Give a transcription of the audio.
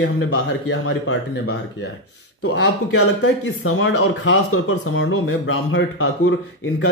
हमने बाहर किया, हमारी पार्टी ने बाहर किया है। तो आपको क्या लगता है कि सवर्ण और खास तौर पर सवर्णों में ब्राह्मण ठाकुर इनका